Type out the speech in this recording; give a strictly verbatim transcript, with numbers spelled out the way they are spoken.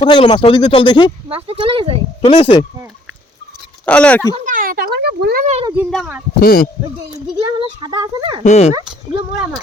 কোথায় গেল মাছটা? ওদিক দিয়ে চল দেখি। মাছটা চলে গেছে। চলে গেছে? হ্যাঁ। তাহলে আর কি। তখন তখন বললাম এটা জিন্দা মাছ। হুম। ওই যে যেগুলো হলো সাদা আছে না, হুম। ওগুলো মরা মাছ।